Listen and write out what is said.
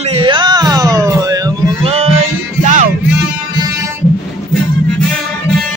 Oh, a mamãe. Tchau.